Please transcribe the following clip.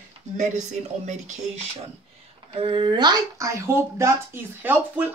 medicine or medication. All right, I hope that is helpful.